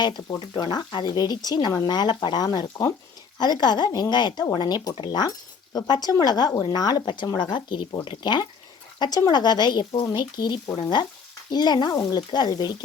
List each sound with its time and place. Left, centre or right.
0.3 s speech: left
8.0 s speech: left
9.0 s speech: left